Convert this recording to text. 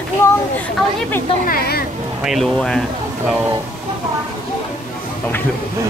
งง เอาที่ปิดตรงไหนอ่ะ ไม่รู้ฮะ เราไม่รู้